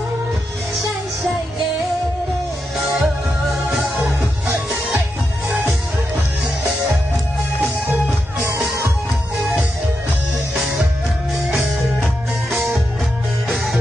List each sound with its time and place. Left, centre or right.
2.8 s music: centre
8.5 s music: right
10.5 s music: centre